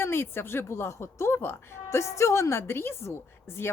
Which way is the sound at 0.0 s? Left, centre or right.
Left.